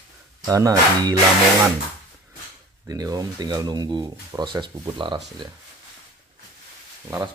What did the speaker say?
Hana di Lamongan. Ini Om tinggal nunggu proses bubut laras saja. Laras.